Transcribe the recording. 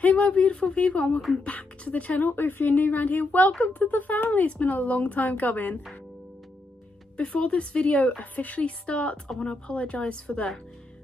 Hey my beautiful people, and welcome back to the channel, or if you're new around here, welcome to the family. It's been a long time coming. Before this video officially starts, I want to apologise for the